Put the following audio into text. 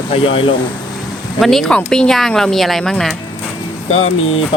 ทยอยลง วันนี้ของปิ้งย่างเรามีอะไรมั่งนะ ก็มีปลา